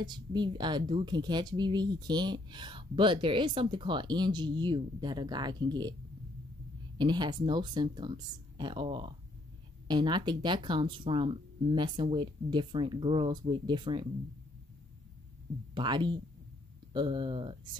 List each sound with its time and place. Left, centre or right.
0.0 s speech: centre
7.0 s speech: centre
15.7 s speech: centre